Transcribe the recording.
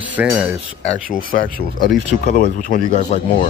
Santa is actual factuals. Are these two colorways, which one do you guys like more?